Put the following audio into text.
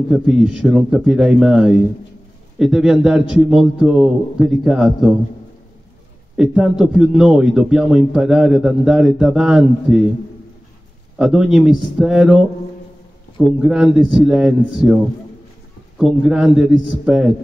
Capisce, non capirai mai, e devi andarci molto delicato. E tanto più noi dobbiamo imparare ad andare davanti ad ogni mistero con grande silenzio, con grande rispetto.